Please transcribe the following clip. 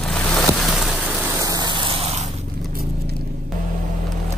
(no speech)